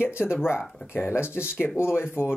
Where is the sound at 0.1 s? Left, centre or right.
Left.